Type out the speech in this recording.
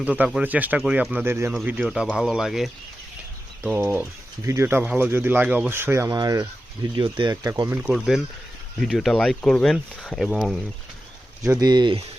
কিন্তু তারপরে চেষ্টা করি আপনাদের যেন ভিডিওটা ভালো লাগে। তো ভিডিওটা ভালো যদি লাগে অবশ্যই আমার ভিডিওতে একটা কমেন্ট করবেন, ভিডিওটা লাইক করবেন, এবং যদি